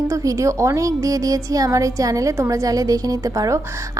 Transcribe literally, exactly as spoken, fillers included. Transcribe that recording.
কিন্তু ভিডিও অনেক দিয়ে দিয়েছি আমার এই চ্যানেলে, তোমরা চাইলে দেখে নিতে পারো।